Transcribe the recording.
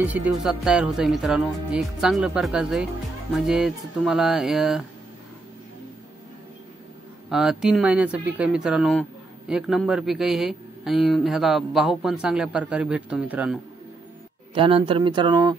80 दिवसात तयार होतं आहे मित्रांनो. एक चांगलं प्रकारचं आहे, म्हणजेच तुम्हाला 3 महिन्याचं पीक आहे मित्रांनो. एक नंबर पीक आहे हे आणि ह्याला भाव पण चांगल्या प्रकारे भेटतो मित्रांनो. त्यानंतर मित्रांनो.